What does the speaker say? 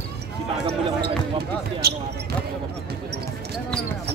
Sipagan mo lang mga 150 araw-araw. 150.